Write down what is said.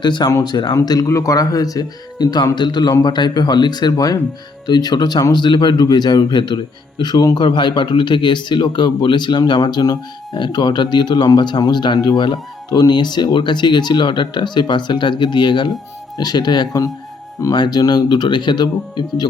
চামচের আমতেলগুলো করা হয়েছে, কিন্তু আমতেল তো লম্বা টাইপের হরলিক্সের বয়াম, তো ওই ছোটো চামচ দিলে পরে ডুবে যায় ওর ভেতরে। তো শুভঙ্কর ভাই পাটুলি থেকে এসেছিলো, ওকে বলেছিলাম যে আমার জন্য একটু অর্ডার দিয়ে তো লম্বা চামচ ডান্ডিওয়ালা, তো ও নিয়ে এসছে, ওর কাছেই গেছিলো অর্ডারটা, সেই পার্সেলটা আজকে দিয়ে গেল। সেটাই এখন মায়ের জন্য দুটো রেখে দেবো।